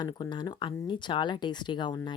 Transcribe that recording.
అనుకున్నాను. అన్నీ చాలా టేస్టీగా ఉన్నాయి.